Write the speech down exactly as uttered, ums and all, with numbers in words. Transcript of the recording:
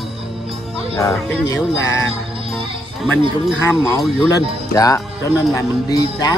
Dạ. Cái nhiễu là mình cũng ham mộ Vũ Linh. Dạ. Cho nên là mình đi đá.